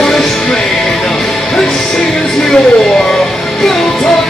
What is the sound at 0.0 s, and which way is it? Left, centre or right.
Music, centre.